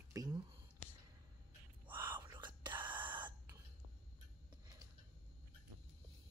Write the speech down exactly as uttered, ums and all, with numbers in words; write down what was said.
Ping. Wow, look at that.